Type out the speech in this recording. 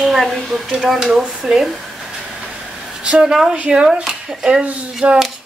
And we cooked it on low flame. So now here is the